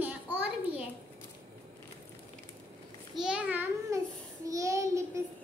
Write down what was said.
है और भी है। ये हम ये लिपस्टिक।